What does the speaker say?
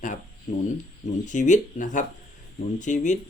นะครับหนุนชีวิตนะครับ หนุนชีวิต